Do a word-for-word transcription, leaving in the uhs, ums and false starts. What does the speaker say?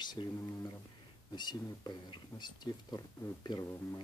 Серийным номером на синей поверхности. первого мая.